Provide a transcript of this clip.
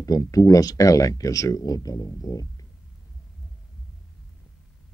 Túl az ellenkező oldalon volt.